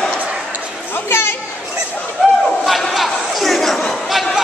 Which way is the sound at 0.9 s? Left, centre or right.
Left.